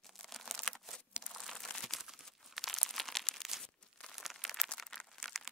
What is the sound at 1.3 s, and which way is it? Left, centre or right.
Crumpling, centre.